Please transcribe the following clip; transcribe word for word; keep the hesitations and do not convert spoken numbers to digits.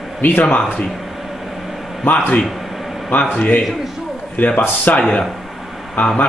Mitra Matri. Matri. Matri, eh. Deve passargliela a Marco.